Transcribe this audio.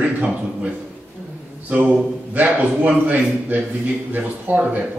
Income with them. So that was one thing that was part of that.